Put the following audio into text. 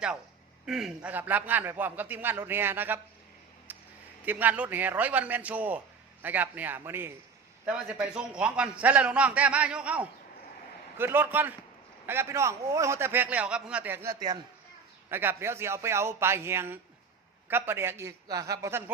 เจ้า นะครับ รับงานไปพร้อมกับทีมงานรถแห่นะครับ ทีมงานรถแห่ร้อยวันแมนโชว์นะครับ เนี่ยมื้อนี้ แต่ว่าสิไปส่งของก่อน ใส่แล้วลูกน้อง แต่มาโยกเข้า ขึ้นรถก่อนนะครับพี่น้อง โอ้ย หัวแต่แพ็คแล้วครับ เหงื่อแตกเหงื่อเตียนนะครับ เดี๋ยวสิเอาไปเอาปลาแห้งกับปลาแดกอีกครับ บ่ทัน